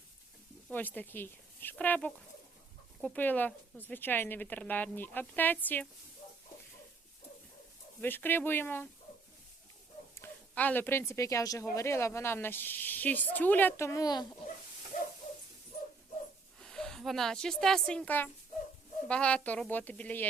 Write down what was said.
Ось такий шкребок. Купила у звичайній ветеринарній аптеці. Вишкрибуємо. Але, в принципі, як я вже говорила, вона в нас чистюля, тому вона чистесенька. Багато роботи біля.